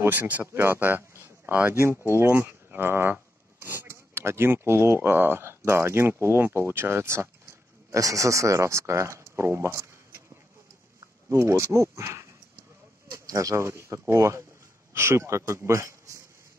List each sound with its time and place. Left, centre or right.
0.0 s speech: right
11.2 s speech: right
13.3 s speech: right